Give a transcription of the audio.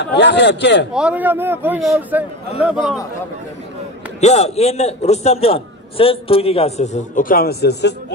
Yahyo kel. Origa men qo'ying olsang, nima bilan? Yo, endi Rustamjon, siz to'y egasisiz, ukamizsiz. Siz.